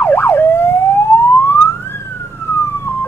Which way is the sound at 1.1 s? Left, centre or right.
Left.